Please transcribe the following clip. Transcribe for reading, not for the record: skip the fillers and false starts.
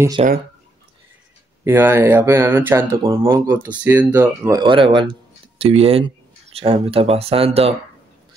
Ya. Y apenas noche ando con el moco, tosiendo. Ahora igual estoy bien, ya me está pasando.